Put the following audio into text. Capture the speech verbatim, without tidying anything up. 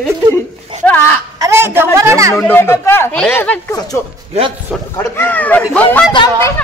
అరే దొంగరా. అరే సచ్చో, కడుపు. బొమ్మ.